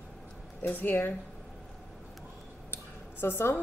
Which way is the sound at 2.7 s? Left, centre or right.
Left.